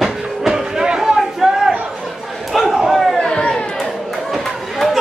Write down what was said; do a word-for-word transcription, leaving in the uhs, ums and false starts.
Come on, Jack!